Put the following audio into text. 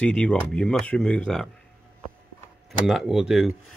cdrom. You must remove that, and that will do.